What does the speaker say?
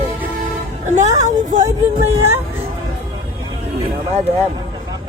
না, আমি ফরিদিন ভাইয়া। নামায় দেন।